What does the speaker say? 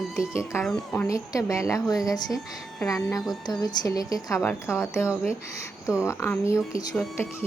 দিকে, কারণ অনেকটা বেলা হয়ে গেছে, রান্না করতে হবে, ছেলেকে খাবার খাওয়াতে হবে, তো আমিও কিছু একটা খেয়ে।